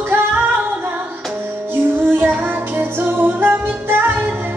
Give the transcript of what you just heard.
顔が夕焼け空みたいで。